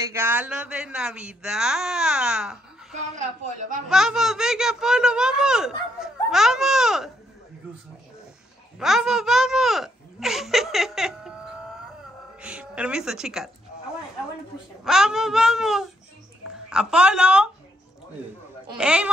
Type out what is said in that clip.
Regalo de Navidad. Corre, Apolo, vamos. Vamos, venga, Apolo, vamos. Vamos. Vamos, vamos. Permiso, chicas. Vamos, vamos. Apolo. Hey.